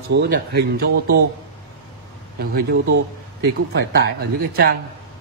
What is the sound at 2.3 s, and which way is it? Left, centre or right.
A man's voice, right.